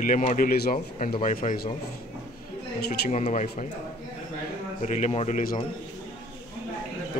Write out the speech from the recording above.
Relay module is off and the Wi-Fi is off. I'm switching on the Wi-Fi. The relay module is on. The